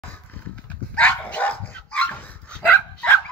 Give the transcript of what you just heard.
(no speech)